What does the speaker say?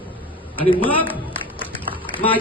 आणि मग.